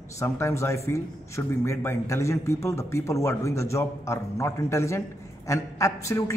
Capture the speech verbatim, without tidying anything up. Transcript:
Sometimes I feel should be made by intelligent people. The people who are doing the job are not intelligent and absolutely.